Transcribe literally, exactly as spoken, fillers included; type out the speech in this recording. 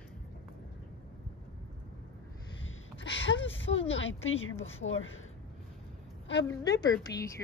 I have a feeling that I've been here before. I remember being here.